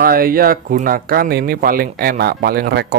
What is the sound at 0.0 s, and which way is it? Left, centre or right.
Speech, right.